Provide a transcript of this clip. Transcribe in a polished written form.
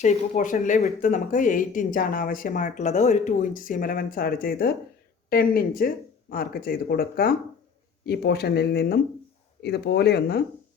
Shape പോർഷനിലെ width നമുക്ക് 8 ഇഞ്ചാണ് ആവശ്യമായിട്ടുള്ളത്. ഒരു 2 inch seam allowance add ചെയ്ത് 10 ഇഞ്ച് മാർക്ക് ചെയ്ത് കൊടുക്കാം. ഈ പോർഷനിൽ നിന്നും ഇതുപോലെയൊന്ന്.